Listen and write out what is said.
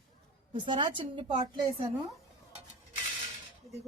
చూసారా, చిన్ని పాట్లు వేసాను. ఇది.